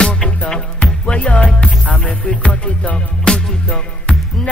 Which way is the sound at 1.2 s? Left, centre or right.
Left.